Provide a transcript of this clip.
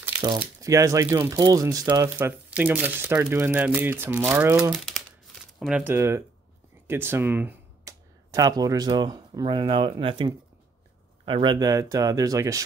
So if you guys like doing pulls and stuff, I think I'm going to start doing that maybe tomorrow. I'm going to have to get some top loaders though. I'm running out, and I think I read that there's like a